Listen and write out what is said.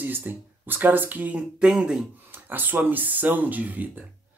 Existem. Os caras que entendem a sua missão de vida.